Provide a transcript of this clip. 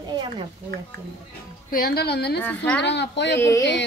Ella me apoya siempre. Cuidando a los nenes es un gran apoyo porque